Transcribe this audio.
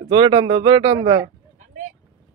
জোরে টান দাও, জোরে টান দাও।